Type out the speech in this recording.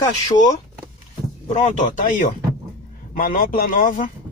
Encaixou. Pronto, ó, tá aí, ó. Manopla nova.